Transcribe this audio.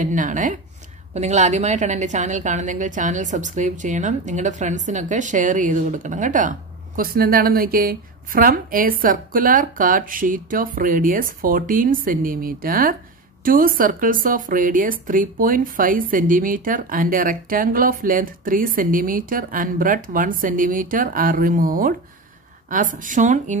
10 ആണ്. അപ്പോൾ നിങ്ങൾ ആദ്യമായിട്ടാണ് എന്റെ ചാനൽ കാണുന്നതെങ്കിൽ ചാനൽ സബ്സ്ക്രൈബ് ചെയ്യണം, നിങ്ങളുടെ ഫ്രണ്ട്സിനൊക്കെ ഷെയർ ചെയ്ത് കൊടുക്കണം കേട്ടോ. ക്വസ്റ്റ്യൻ എന്താണെന്ന് നോക്കിയേ. From a circular card sheet of radius 14 centimetre, two circles of radius 3.5 centimetre and a rectangle of length 3 centimetre and breadth 1 centimetre are removed as shown in.